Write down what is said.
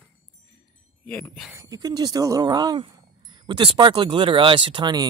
Yeah, you couldn't just do a little wrong? With the sparkly glitter eyes so tiny.